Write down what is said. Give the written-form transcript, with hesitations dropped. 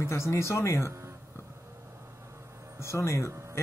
Mitäs niin Sony.